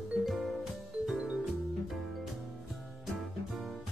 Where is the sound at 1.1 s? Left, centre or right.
Centre.